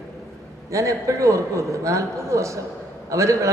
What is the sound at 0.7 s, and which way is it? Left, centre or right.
A man's voice, right.